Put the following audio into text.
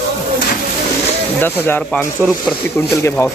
10,500 रुपये प्रति क्विंटल के भाव।